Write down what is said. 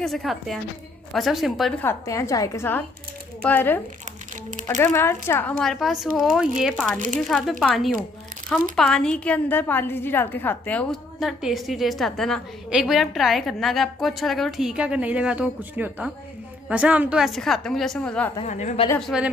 कैसे खाते हैं? और सब सिंपल भी खाते हैं चाय के साथ, पर अगर हमारे पास हो ये पार्ले जी, साथ में पानी हो, हम पानी के अंदर पार्ले जी डाल के खाते हैं, वो इतना टेस्टी टेस्ट आता है ना। एक बार आप ट्राई करना, अगर आपको अच्छा लगा तो ठीक है, अगर नहीं लगा तो कुछ नहीं होता। वैसे हम तो ऐसे खाते हैं, मुझे ऐसे मज़ा आता है खाने में। पहले सबसे पहले।